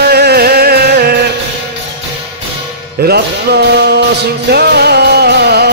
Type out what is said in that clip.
ରତ୍ନ ସିଂହ।